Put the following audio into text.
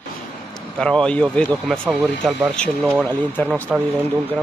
Però io vedo come favorita il Barcellona, l'Inter non sta vivendo un gran